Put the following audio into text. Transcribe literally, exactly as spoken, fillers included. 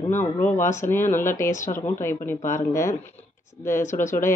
அவ்வளோ வாசனையாக நல்லா டேஸ்ட்டாக இருக்கும். ட்ரை பண்ணி பாருங்கள். இந்த சுட சுட.